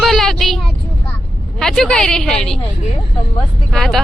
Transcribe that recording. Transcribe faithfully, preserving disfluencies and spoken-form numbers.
બોલાવતી? સાચું કઈ રિહાણી? હા તો.